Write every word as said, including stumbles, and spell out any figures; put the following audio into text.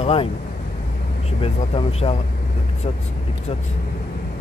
שבעזרתם אפשר לקצוץ, לקצוץ.